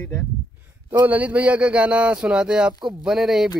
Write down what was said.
तो ललित भैया का गाना सुनाते हैं आपको, बने रहिए।